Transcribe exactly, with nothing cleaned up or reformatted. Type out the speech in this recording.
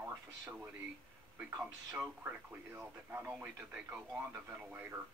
Our facility become so critically ill that not only did they go on the ventilator,